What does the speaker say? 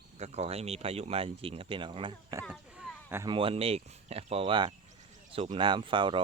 ก็ขอให้มีพายุมาจริงๆนะพี่น้องนะ มวลเมฆ เพราะว่า สูบน้ำเฝ้ารอ